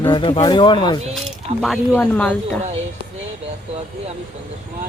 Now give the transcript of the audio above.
বাড়ি ওয়ান মালটা। বাড়িওয়ান মালটা।